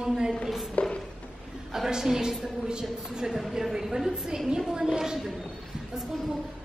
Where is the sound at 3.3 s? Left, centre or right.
Centre.